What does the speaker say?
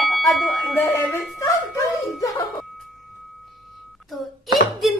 The heavens start coming down. तो एक दिन।